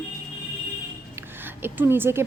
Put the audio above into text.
একটু নিজেকে।